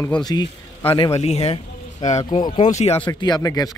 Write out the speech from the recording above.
कौन सी आने वाली हैं, कौन सी आ सकती है, आपने गेस।